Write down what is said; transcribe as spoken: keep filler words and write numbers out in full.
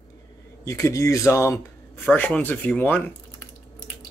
You could use um, fresh ones if you want.